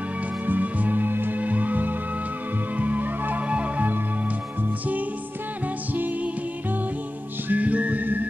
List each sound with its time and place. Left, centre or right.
0.5 s music: right
5.9 s music: right
7.4 s music: right